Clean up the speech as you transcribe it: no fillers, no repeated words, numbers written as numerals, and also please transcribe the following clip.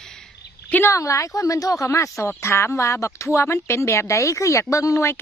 พี่น้องหลายคนเพิ่นโทรเข้ามาสอบถามว่าบักทั่วมันเป็นแบบใดคืออยากเบิ่งหน่วย